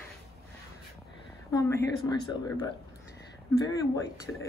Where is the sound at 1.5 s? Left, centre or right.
Centre.